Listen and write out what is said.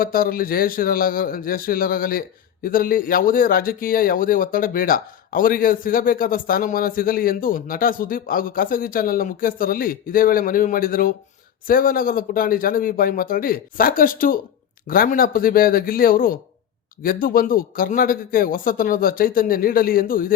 26ರಲ್ಲಿ ಜಯಶೀಲರಾಗಲಿ. ಇದರಲ್ಲಿ ಯಾವುದೇ ರಾಜಕೀಯ, ಯಾವುದೇ ಒತ್ತಡ ಬೇಡ. ಅವರಿಗೆ ಸಿಗಬೇಕಾದ ಸ್ಥಾನಮಾನ ಸಿಗಲಿ ಎಂದು ನಟ ಸುದೀಪ್ ಹಾಗೂ ಖಾಸಗಿ ಚಾನೆಲ್ನ ಮುಖ್ಯಸ್ಥರಲ್ಲಿ ಇದೇ ವೇಳೆ ಮನವಿ ಮಾಡಿದರು. ಸೇವಾನಗರದ ಪುಟಾಣಿ ಜಾಹ್ನವಿ ಬಾಯಿ ಮಾತನಾಡಿ, ಸಾಕಷ್ಟು ಗ್ರಾಮೀಣ ಪ್ರತಿಭೆಯಾದ ಗಿಲ್ಲಿ ಅವರು ಗೆದ್ದು ಬಂದು ಕರ್ನಾಟಕಕ್ಕೆ ಹೊಸತನದ ಚೈತನ್ಯ ನೀಡಲಿ ಎಂದು ಇದೇ.